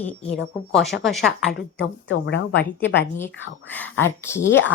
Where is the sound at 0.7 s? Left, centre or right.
Centre.